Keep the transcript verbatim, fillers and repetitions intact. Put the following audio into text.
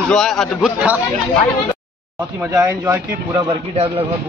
Enjoy अद्भुत था, बहुत ही मजा आया एंजॉय के। पूरा बरगी डैम लगभग।